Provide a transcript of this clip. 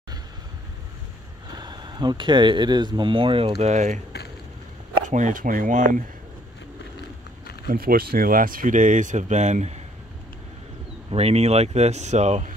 Okay, it is Memorial Day 2021. Unfortunately, the last few days have been rainy like this, so